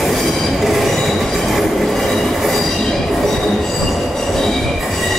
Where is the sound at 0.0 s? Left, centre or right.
Centre.